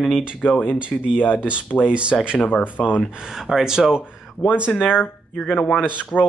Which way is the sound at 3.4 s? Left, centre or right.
Centre.